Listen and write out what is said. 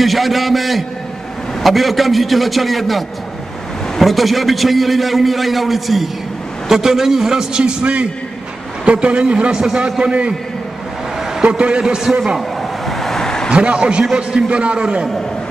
Žádáme, aby okamžitě začali jednat, protože obyčejní lidé umírají na ulicích. Toto není hra s čísly, toto není hra se zákony, toto je doslova hra o život s tímto národem.